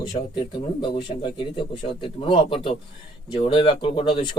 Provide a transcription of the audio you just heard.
कुशावत तीर्थ म्हणून लघुशंका केली ते कुशावत तीर्थ म्हणून वापरतो. जेवढं व्याकुळ दुष्काळ.